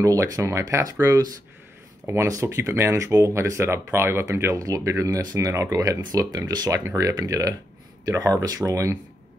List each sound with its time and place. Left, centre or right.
0.0 s speech: right
2.0 s speech: right
3.0 s speech: right
4.6 s speech: right